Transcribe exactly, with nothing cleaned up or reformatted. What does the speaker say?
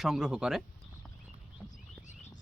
সংগ্রহ করে।